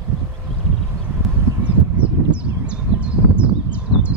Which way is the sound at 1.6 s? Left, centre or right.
Right.